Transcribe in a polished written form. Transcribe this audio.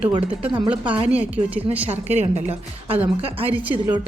കൊടുത്തിട്ട് നമ്മൾ പാനിയാക്കി വെച്ചിരിക്കുന്ന ശർക്കര ഉണ്ടല്ലോ, അത് നമുക്ക് അരിച്ചിതിലോട്ട്.